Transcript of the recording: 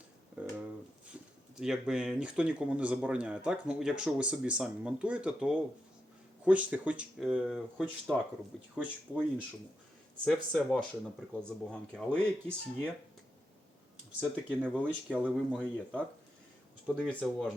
Якби ніхто нікому не забороняє, так? Ну, якщо ви собі самі монтуєте, то хочете, хоч так робити, хоч по-іншому. Це все ваші, наприклад, забаганки, але якісь є все-таки невеличкі, але вимоги є, так? Ось подивіться уважно.